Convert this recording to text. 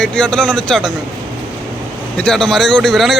കെട്ടലാണ് ഒരു ചടങ്ങ്. ഈ ചേട്ടന്മാരെ കൂട്ടി ഇവരാണ്.